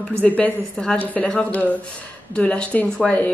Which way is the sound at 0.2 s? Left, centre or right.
Left.